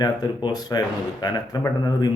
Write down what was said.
ഇല്ലാത്തൊരു പോസ്റ്ററായിരുന്നു അത്. കാരണം എത്ര പെട്ടെന്ന് അത്.